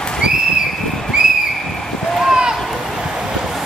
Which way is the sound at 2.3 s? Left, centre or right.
Centre.